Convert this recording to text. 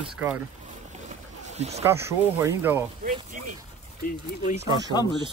Cara. E os cachorros ainda, ó. Os cachorros.